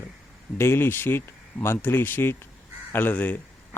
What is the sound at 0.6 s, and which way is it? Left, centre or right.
Speech, left.